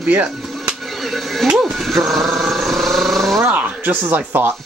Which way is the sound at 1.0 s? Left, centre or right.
Centre.